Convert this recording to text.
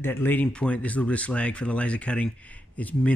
That leading point, there's a little bit of slag for the laser cutting. It's minimal.